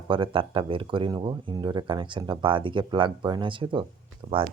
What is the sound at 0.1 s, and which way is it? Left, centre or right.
Speech, right.